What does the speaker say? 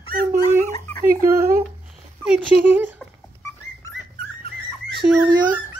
Hey, boy. Hey, girl. Hey, Jean. Sylvia.